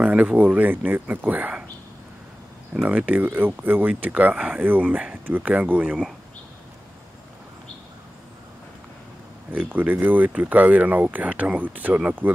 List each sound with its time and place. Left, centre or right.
0.0 s speech: centre
2.7 s speech: centre
3.3 s speech: right
9.5 s speech: right